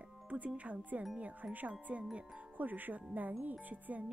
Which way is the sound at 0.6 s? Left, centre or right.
Right.